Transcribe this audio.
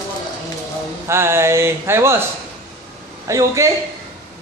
Hi. Hi, boss. Are you okay?